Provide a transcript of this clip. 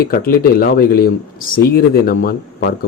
கட்டளையிட்ட எல்லாவைகளையும் செய்கிறதை நம்மால் பார்க்க.